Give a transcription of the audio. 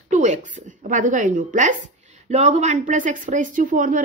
2x. അപ്പൊ അത് കഴിഞ്ഞു. Plus log 1 plus x raise to 4 എന്ന്.